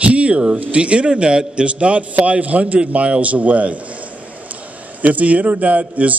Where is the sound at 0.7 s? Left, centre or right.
Right.